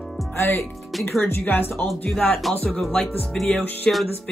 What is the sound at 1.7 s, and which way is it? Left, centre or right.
Speech, centre.